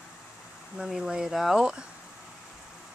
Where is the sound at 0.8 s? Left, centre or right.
Centre.